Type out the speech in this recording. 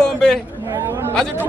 Ombe.